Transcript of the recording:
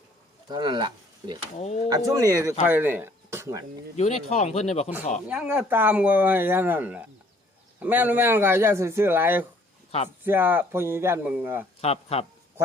เท่านั้นล่ะนี่ โอ้ อันซุมนี่ค่อยนี่ อยู่ในท้องเพิ่นเลยบ่คุณพ่อ ยังก็ตามก็อย่างนั้นแหละแม่นแม่นก็อย่าซื้อหลาย ครับ เสียพ่อใหญ่แว่นมึงเนาะ ครับครับ